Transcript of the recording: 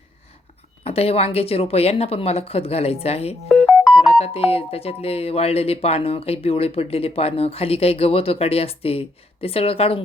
आता हे वांग्याचे रोपं यांना पण मला खत घालायचं आहे. तर आता ते त्याच्यातले वाळलेले पानं, काही पिवळे पडलेले पानं, खाली काही गवत वकाडी असते, ते सगळं काढून.